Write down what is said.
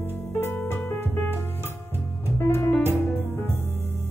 (no speech)